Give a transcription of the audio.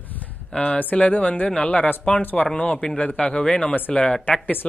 சிலது வந்து நல்ல ரெஸ்பான்ஸ் வரணும் அப்படின்றதுக்காகவே நம்ம சில டாக்டிக்ஸ்லாம்.